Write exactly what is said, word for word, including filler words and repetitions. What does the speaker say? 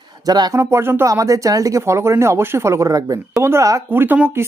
যারা এখনও পর্যন্ত আমাদের চ্যানেলটিকে ফলো করেননি, অবশ্যই ফলো করে রাখবেন। তো বন্ধুরা, কুড়িতম।